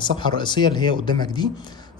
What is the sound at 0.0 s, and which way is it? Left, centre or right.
Speech, centre.